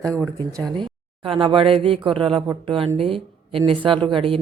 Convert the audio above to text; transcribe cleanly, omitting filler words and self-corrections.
ఉడికించాలి. కనబడేది కొర్రల పొట్టు అండి. ఎన్నిసార్లు కడిగినా.